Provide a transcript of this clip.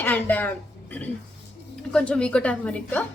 And కొంచెం Vicco turmeric.